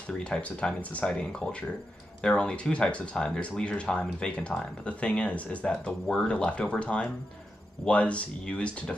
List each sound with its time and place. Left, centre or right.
0.2 s speech: centre
5.9 s speech: centre